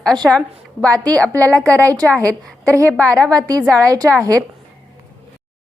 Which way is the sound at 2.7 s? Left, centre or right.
Right.